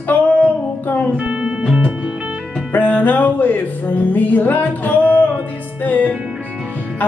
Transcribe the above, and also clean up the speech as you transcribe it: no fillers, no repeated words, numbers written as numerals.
All gone, ran away from me like all these things.